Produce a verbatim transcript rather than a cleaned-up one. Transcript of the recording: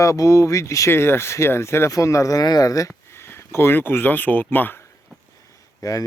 Bu şeyler yani telefonlarda nelerde koyunu kuzudan soğutma. Yani.